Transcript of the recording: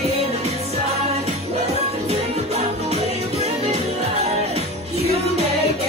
Inside, love can think about the way you bring me to life. You make.